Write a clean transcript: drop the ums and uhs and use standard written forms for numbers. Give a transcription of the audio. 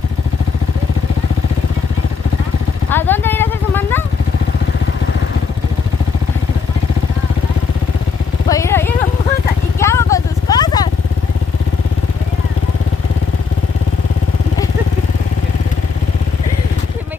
¿A dónde va a ir a hacer su mandado? Voy a ir ahí a la moza. ¿Y qué hago con sus cosas? Que me